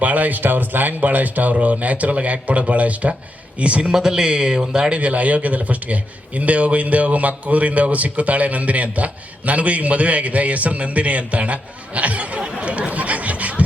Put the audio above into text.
ಭಾಳ ಇಷ್ಟ. ಅವ್ರ ಸ್ಲ್ಯಾಂಗ್ ಭಾಳ ಇಷ್ಟ, ಅವರು ನ್ಯಾಚುರಲ್ ಆಗಿ ಆ್ಯಕ್ಟ್ ಮಾಡೋದು ಭಾಳ ಇಷ್ಟ. ಈ ಸಿನಿಮಾದಲ್ಲಿ ಒಂದು ಹಾಡಿದೆಯಲ್ಲ ಅಯೋಗ್ಯದಲ್ಲಿ ಫಸ್ಟ್ಗೆ, ಹಿಂದೆ ಹೋಗು ಹಿಂದೆ ಹೋಗು ಮಕ್ಕಳು ಹಿಂದೆ ಹೋಗು ಸಿಕ್ಕುತ್ತಾಳೆ ನಂದಿನಿ ಅಂತ. ನನಗೂ ಈಗ ಮದುವೆ ಆಗಿದೆ, ಹೆಸರು ನಂದಿನಿ ಅಂತ ಅಣ್ಣ.